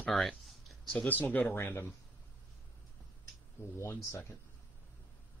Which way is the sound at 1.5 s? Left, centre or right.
Left.